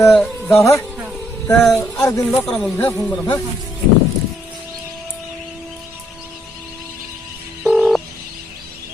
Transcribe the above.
যাও হ্যাঁ, তা আরেকদিন লক করাম, হ্যাঁ, ফোন করাম হ্যাঁ।